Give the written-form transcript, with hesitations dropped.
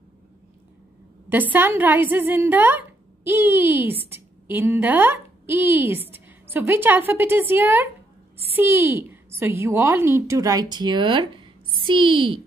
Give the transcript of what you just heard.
The sun rises in the east. In the east. So which alphabet is here? C. So you all need to write here C.